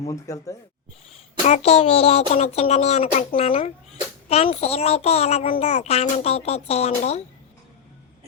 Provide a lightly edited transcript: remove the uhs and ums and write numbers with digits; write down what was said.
ముందుకెళ్తే. Okay, video అయితే నచ్చిందని అనుకుంటున్నాను ఫ్రెండ్స్. ఇల్లు అయితే ఎలాగుందో కామెంట్ అయితే చేయండి.